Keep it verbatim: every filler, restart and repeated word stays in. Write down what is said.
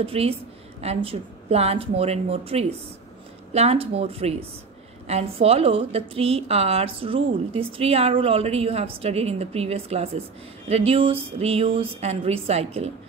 Trees and should plant more and more trees. Plant more trees and follow the three R's rule. This three R rule already you have studied in the previous classes. Reduce, reuse and recycle.